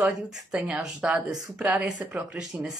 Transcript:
te tenha ajudado a superar essa procrastinação.